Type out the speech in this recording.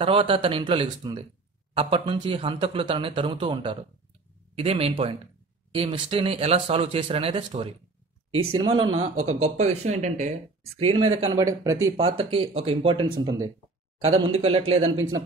తర్వాత తన ఇంట్లో లెగుస్తుంది. అప్పటి నుంచి హంతకులు తనని తరుముతూ ఉంటారు. ఇదే మెయిన్ పాయింట్. ఈ మిస్టరీని ఎలా సాల్వ్ చేశారనేదే స్టోరీ. ఈ సినిమాలో ఉన్న ఒక గొప్ప విషయం ఏంటంటే స్క్రీన్ మీద కనబడే ప్రతి పాత్రకి ఒక ఇంపార్టెన్స్ ఉంటుంది. కథ ముందుకు వెళ్ళట్లేదు అనిపించిన.